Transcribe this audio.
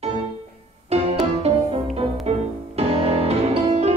(no speech)